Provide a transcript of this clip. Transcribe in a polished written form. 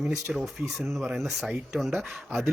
Minister office എന്ന് പറയുന്ന സൈറ്റുണ്ട്. അതിൽ.